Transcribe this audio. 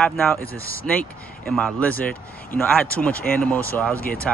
Have now is a snake and my lizard. You know, I had too much animals, so I was getting tired.